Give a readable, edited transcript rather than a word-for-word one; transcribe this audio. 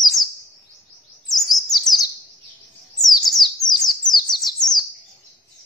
(no speech)